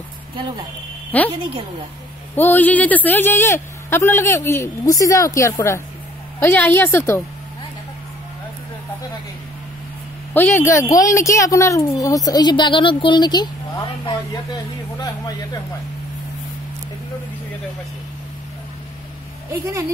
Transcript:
হ্যাঁ, ও ওই যে যাইতেছে, ওই যে আপোনালোকে গুচি যাওক ইয়াৰ পৰা। ওই যে আহি আছে তো, ওই যে গ'ল নেকি আপোনাৰ, ওই যে বাগানত গ'ল নেকি? ইয়াতে আহি সদায় সোমাই, ইয়াতে সোমাই। এইখানে।